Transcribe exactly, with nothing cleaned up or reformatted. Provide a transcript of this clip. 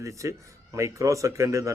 Micro second.